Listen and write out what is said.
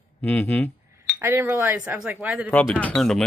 Mm-hmm. I didn't realize. I was like, why the different tops? Probably turned them